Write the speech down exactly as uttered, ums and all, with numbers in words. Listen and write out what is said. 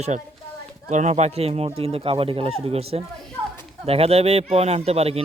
Shot. Corona পাখি এই মুহূর্তে কিন্তু কাবাডি খেলা শুরু করছে, দেখা যাবে পয়েন্ট আনতে পারে কিনা।